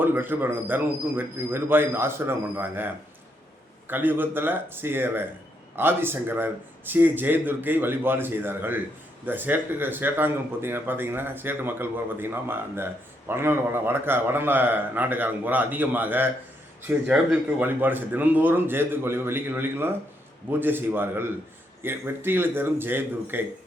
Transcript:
வெற்றி பெறணும், தர்மத்துக்கும் வெற்றி வெறுபாய் ஆசீர்வாதம் பண்ணுறாங்க. கலியுகத்தில் ஸ்ரீ ஆதிசங்கரர் ஸ்ரீ ஜெயதுர்க்கை வழிபாடு செய்தார்கள். இந்த சேட்டாங்க பார்த்தீங்கன்னா சேட்டு மக்கள் பூரா பார்த்தீங்கன்னா அந்த வடநாட்டுக்காரங்க பூரா அதிகமாக ஸ்ரீ ஜெயதுர்க்கை வழிபாடு தினந்தோறும் ஜெயதுர்க்கை வழிபாடு வெள்ளிக்கிழமை பூஜை செய்வார்கள். வெற்றிகளை தரும் ஜெயதுர்க்கை.